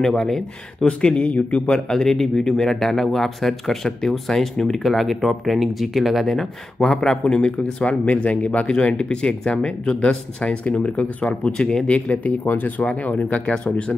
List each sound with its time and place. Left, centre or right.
0.0 s speech: centre; by 1.8 s left
1.9 s speech: centre
12.1 s speech: left